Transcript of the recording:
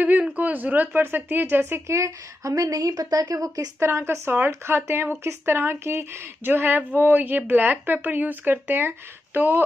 भी उनको ज़रूरत पड़ सकती है, जैसे कि हमें नहीं पता कि वो किस तरह का सॉल्ट खाते हैं, वो किस तरह की जो है वो ये black pepper use करते हैं। तो।